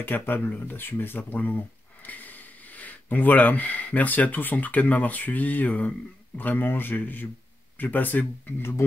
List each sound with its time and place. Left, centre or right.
0.0 s speech: left